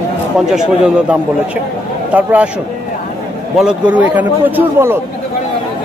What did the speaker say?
50 পর্যন্ত দাম বলেছে। তারপর আসুন, বলদ গরু, এখানে প্রচুর বলদ।